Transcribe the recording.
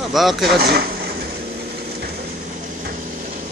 باقي غتجي.